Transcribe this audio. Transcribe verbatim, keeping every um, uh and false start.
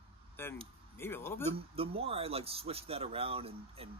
Then maybe a little bit. The, the more I like switched that around and, and